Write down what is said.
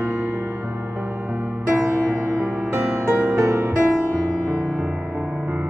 (no speech)